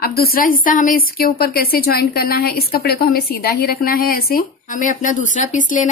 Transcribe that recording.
अब दूसरा हिस्सा हमें इसके ऊपर कैसे ज्वाइंट करना है, इस कपड़े को हमें सीधा ही रखना है। ऐसे हमें अपना दूसरा पीस लेना।